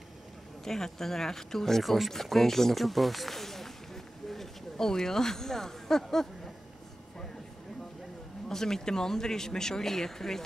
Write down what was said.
Der hat dann recht Habe ich fast die Gondel noch verpasst. Oh ja. Also mit dem anderen ist mir schon lieber.